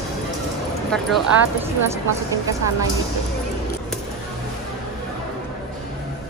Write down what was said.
Berdoa terus masuk-masukin ke sana gitu.